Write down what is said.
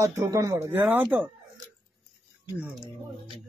थूकण बड़ा जरा तो।